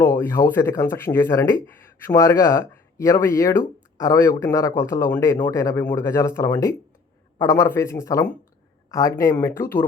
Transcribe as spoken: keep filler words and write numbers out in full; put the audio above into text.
ఈ హౌస్ అయితే కన్స్ట్రక్షన్ చేశారండి. సుమారుగా ఇరవై ఏడు అరవై ఒకటిన్నర కొలతల్లో ఉండే నూట ఎనభై మూడు గజాల స్థలం అండి. పడమర ఫేసింగ్ స్థలం, ఆగ్నేయం మెట్లు, తూర్పు.